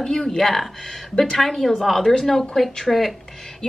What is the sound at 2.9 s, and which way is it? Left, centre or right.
Speech, centre.